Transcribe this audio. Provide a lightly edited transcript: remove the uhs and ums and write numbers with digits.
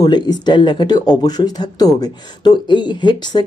হলে স্টাইল লেখাটি অবশ্যই থাকতে হবে। তো এই হেড।